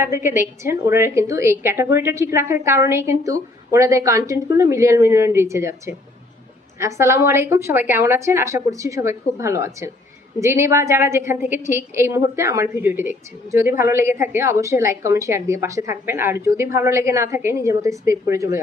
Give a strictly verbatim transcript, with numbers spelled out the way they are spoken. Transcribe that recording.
যাদেরকে দেখছেন ওনারা কিন্তু এই ক্যাটাগরিটা ঠিক রাখার কারণেই কিন্তু ওনাদের কন্টেন্টগুলো মিলিয়ন মিলিয়ন রিচে যাচ্ছে। আসসালামু আলাইকুম, সবাই কেমন আছেন? আশা করছি সবাই খুব ভালো আছেন। যিনি বা যারা যেখান থেকে ঠিক এই মুহূর্তে আমার ভিডিওটি দেখছেন, যদি ভালো লেগে থাকে অবশ্যই like, comment, share দিয়ে পাশে থাকবেন। আর যদি ভালো লেগে না থাকে নিজের মতো স্কিপ করে চলে।